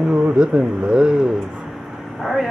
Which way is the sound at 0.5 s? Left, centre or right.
Right.